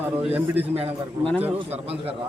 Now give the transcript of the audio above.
MPTC madam గారు కూడా వచ్చారు, సర్పంచ్ గారు.